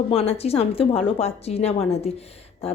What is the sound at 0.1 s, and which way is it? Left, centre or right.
A woman's voice, left.